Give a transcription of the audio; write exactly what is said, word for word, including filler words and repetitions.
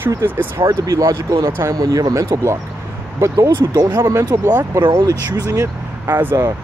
Truth is, it's hard to be logical in a time when you have a mental block. But those who don't have a mental block but are only choosing it as a